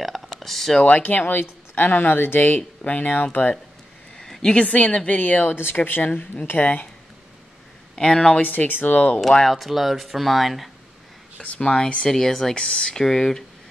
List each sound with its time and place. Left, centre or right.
0.0 s speech: centre
0.8 s speech: left
1.2 s speech: left
4.2 s a woman's voice: centre; by 6.9 s left
7.9 s speech: centre
8.4 s speech: left
9.4 s speech: centre
11.4 s speech: left; by 12.5 s centre
12.5 s a woman's voice: left
12.9 s speech: centre